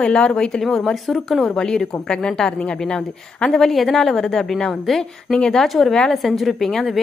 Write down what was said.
எல்லாரும் வயிற்றுலையுமே ஒரு மாதிரி சுருக்குன்னு ஒரு வலி இருக்கும். ப்ரெக்னெண்ட்டாக இருந்தீங்க அப்படின்னா வந்து அந்த வலி எதனால் வருது அப்படின்னா வந்து நீங்கள் ஏதாச்சும் ஒரு வேலை செஞ்சுருப்பீங்க, அந்த